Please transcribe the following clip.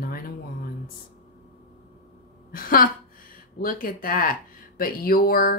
Nine of Wands. Look at that. But your